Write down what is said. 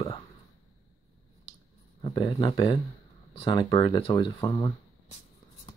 Not bad, not bad. Sonic Bird, that's always a fun one.